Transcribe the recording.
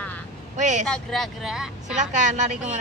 Wes. Kita gerak-gerak. Silakan lari kemana?